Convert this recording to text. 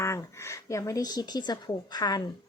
ยังไม่ได้คิดที่จะผูกพัน